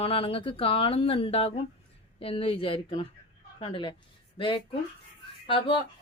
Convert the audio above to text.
നിങ്ങൾക്ക് കാണുന്നുണ്ടാകും എന്ന് വിചാരിക്കണം. കണ്ടില്ലേ ബാക്കും. അപ്പോൾ.